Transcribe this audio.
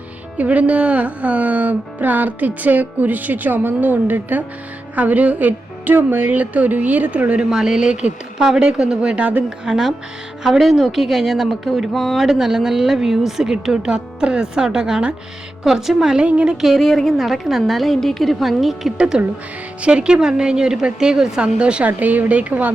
ഇവിടുന്ന് പ്രാർത്ഥിച്ച് കുരിശ് ചുമന്നുകൊണ്ടിട്ട് അവർ ഏറ്റവും മുകളിലത്തെ ഒരു ഉയരത്തിലുള്ളൊരു മലയിലേക്ക് എത്തും. അപ്പോൾ അവിടേക്കൊന്ന് പോയിട്ട് അതും കാണാം. അവിടെ നോക്കിക്കഴിഞ്ഞാൽ നമുക്ക് ഒരുപാട് നല്ല നല്ല വ്യൂസ് കിട്ടും കേട്ടോ. അത്ര രസമാട്ടോ കാണാൻ. കുറച്ച് മല ഇങ്ങനെ കയറി ഇറങ്ങി നടക്കണം, എന്നാലേ അതിന്റെയൊക്കെ ഒരു ഭംഗി കിട്ടത്തുള്ളൂ. ശരിക്കും പറഞ്ഞു കഴിഞ്ഞാൽ ഒരു പ്രത്യേക ഒരു സന്തോഷമാട്ടോ ഇവിടേക്ക്.